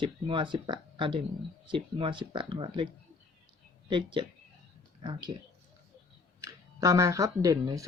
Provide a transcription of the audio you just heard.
10 งวด 18เด่น 10 งวด 18 งวดเลข 7โอเค ต่อมาครับเด่นใน